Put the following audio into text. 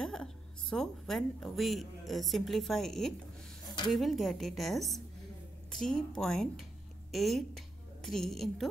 So when we simplify it, we will get it as 3.83 into